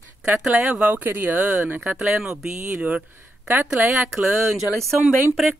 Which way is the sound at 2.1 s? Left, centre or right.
Centre.